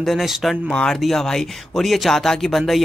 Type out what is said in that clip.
ने स्टंट मार दिया भाई, और ये चाहता कि बंदा।